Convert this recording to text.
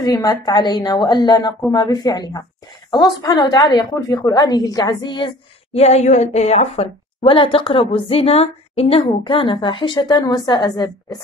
حرمت علينا وألا نقوم بفعلها. الله سبحانه وتعالى يقول في قرآنه العزيز: يا أيها عفوا، ولا تقربوا الزنا إنه كان فاحشة وساء.